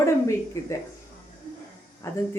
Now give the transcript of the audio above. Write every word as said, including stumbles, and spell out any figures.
ಗೋಡಂಬಿ ಇಕ್ಕಿದ್ದೆ, ಅದನ್ನು.